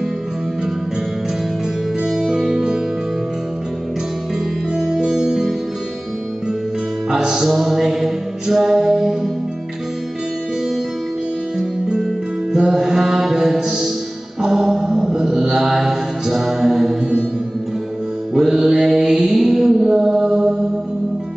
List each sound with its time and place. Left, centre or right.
2.0 s music: centre
4.7 s music: centre
7.1 s music: centre
11.5 s music: centre
14.4 s mantra: centre
17.0 s music: right
18.5 s mantra: centre